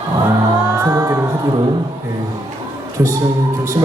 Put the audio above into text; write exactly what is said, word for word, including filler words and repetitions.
어, 선공개를 하기로 예, 결심, 결심.